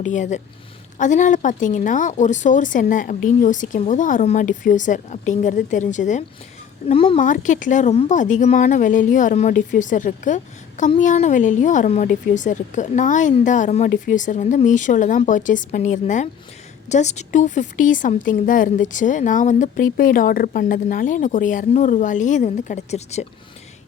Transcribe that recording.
முடியாது. அதனால் பார்த்திங்கன்னா ஒரு சோர்ஸ் என்ன அப்படின்னு யோசிக்கும் போது அரோமா டிஃப்யூசர் அப்படிங்கிறது தெரிஞ்சுது. நம்ம மார்க்கெட்டில் ரொம்ப அதிகமான விலையிலையும் அரோமா டிஃப்யூசர் இருக்குது, கம்மியான விலையிலையும் அரோமா டிஃப்யூசர் இருக்குது. நான் இந்த அரோமா டிஃப்யூசர் வந்து மீஷோவில் தான் பர்ச்சேஸ் பண்ணியிருந்தேன். ஜஸ்ட் 250 சம்திங் தான் இருந்துச்சு. நான் வந்து ப்ரீபெய்டு ஆர்டர் பண்ணதுனால எனக்கு ஒரு 200 ரூபாலேயே இது வந்து கிடச்சிருச்சு.